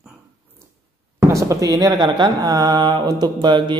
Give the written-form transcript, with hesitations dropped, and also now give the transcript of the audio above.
Nah, seperti ini rekan-rekan, untuk bagian.